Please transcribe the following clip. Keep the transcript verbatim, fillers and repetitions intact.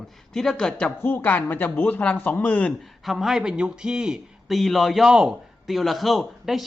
ที่ถ้าเกิดจับคู่กันมันจะ boost พลัง สองหมื่นทำให้เป็นยุคที่ตี Royal ตี Oracle ได้